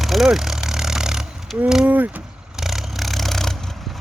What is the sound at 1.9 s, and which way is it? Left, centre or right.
Speech, right.